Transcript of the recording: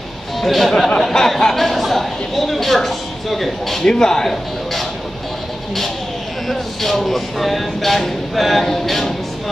Whole new verse. It's okay. New vibe. So we stand back to back and we smile.